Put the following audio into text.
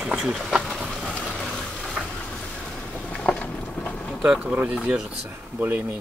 Чуть-чуть. Ну так вроде держится, более-менее.